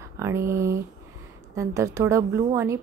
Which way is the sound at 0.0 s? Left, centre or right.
Centre.